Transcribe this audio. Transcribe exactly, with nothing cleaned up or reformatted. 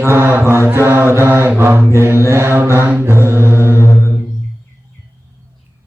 ข้าพเจ้าได้บำเพ็ญแล้วนั้นเถิด